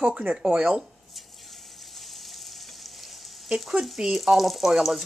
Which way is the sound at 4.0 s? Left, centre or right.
Centre.